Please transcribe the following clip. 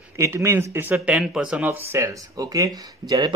It means it's a 10% of sales, okay? જ્યારે.